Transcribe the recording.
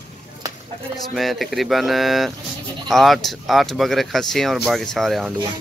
इसमें तकरीबन 8 बकरे खस्सी हैं और बाकी सारे आंडू हैं।